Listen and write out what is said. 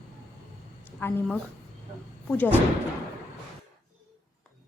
आणि मग पूजा सुरू केली.